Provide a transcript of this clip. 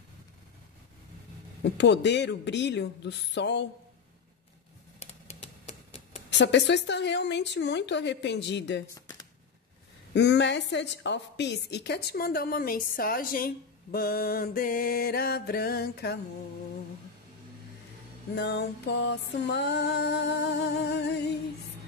O poder, o brilho do sol. Essa pessoa está realmente muito arrependida. Message of Peace. E quer te mandar uma mensagem. Bandeira branca, amor. Não posso mais.